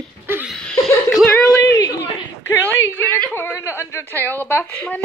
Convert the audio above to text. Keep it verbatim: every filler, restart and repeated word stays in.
Clearly, clearly Unicorn Undertail. That's my